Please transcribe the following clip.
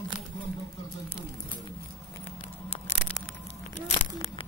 Kelompok-kelompok tertentu.